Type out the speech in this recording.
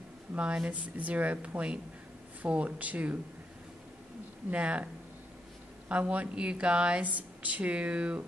Minus 0.42. Now, I want you guys to